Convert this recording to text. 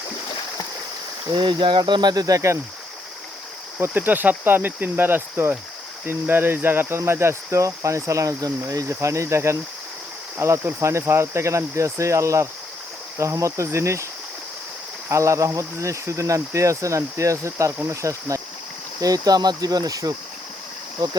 এই জায়গাটার মধ্যে দেখেন, প্রত্যেকটা সপ্তাহ আমি তিনবার আসতে হয়, তিনবার এই জায়গাটার মধ্যে আসতো পানি চালানোর জন্য। এই যে পানি দেখেন, আল্লাতুল পানি পাহাড় থেকে নামতে আছে। আল্লাহর রহমতের জিনিস, আল্লাহর রহমতের জিনিস শুধু নামতে আছে, নামতে আছে, তার কোনো শেষ নাই। এই তো আমার জীবনের সুখ। ওকে।